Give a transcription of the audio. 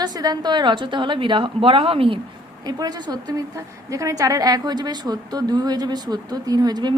সিদ্ধান্ত এর রচয়িতা হলো বরাহ মিহির। এরপরে হচ্ছে সত্য মিথ্যা, যেখানে 4-এর 1 হয়ে যাবে সত্য, 2 হয়ে যাবে সত্য, 3 হয়ে যাবে।